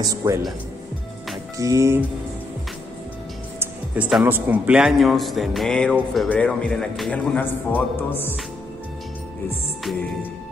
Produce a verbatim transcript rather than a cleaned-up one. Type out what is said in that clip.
Escuela. Aquí están los cumpleaños de enero, febrero. Miren, aquí hay algunas fotos. Este...